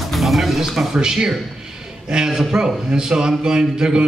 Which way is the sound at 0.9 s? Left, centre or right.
Centre.